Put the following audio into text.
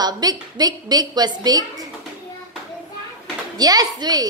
Big, big, big was big. Yes, Duy.